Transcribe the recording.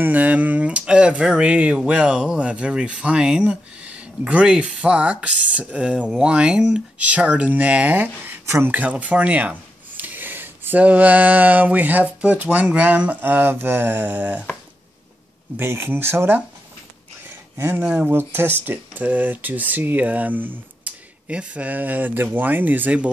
A very well, a very fine Greyfox wine, Chardonnay from California. So we have put 1 gram of baking soda, and we'll test it to see if the wine is able.